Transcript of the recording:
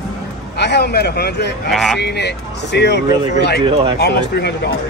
I have them at 100. I've seen it sealed really for like deal, actually. Almost $300.